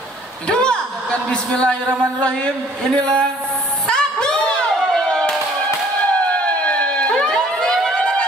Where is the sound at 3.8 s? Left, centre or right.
Centre.